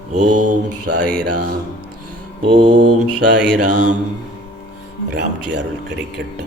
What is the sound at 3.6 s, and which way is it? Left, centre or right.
Mantra, right.